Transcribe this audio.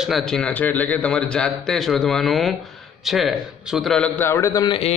પ્રશ્ન ચિહ્ન છે, એટલે કે તમારે જાતે શોધવાનું છે. સૂત્ર લખતા આવડે તમને? એ.